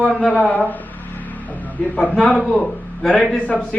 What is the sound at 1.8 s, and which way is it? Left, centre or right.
A man's voice, left.